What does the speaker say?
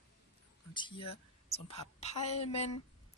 Und hier so ein paar Palmen.